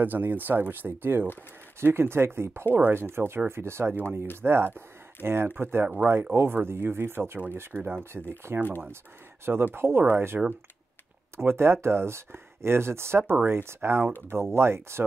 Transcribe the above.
On the inside, which they do. So you can take the polarizing filter if you decide you want to use that and put that right over the UV filter when you screw down to the camera lens. So the polarizer, what that does is it separates out the light. So